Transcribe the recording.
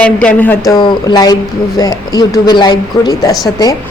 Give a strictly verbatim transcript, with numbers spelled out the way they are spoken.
টাইমটা আমি হয়তো লাইভ ইউটিউবে লাইভ করি, তার সাথে।